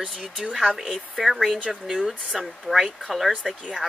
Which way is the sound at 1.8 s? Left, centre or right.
Centre.